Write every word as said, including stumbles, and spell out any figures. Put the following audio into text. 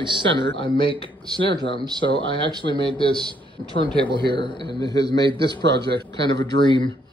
Centered. I make snare drums, so I actually made this turntable here, and it has made this project kind of a dream.